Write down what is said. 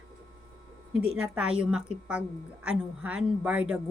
Hindi na tayo makipag-anuhan, bardagulan.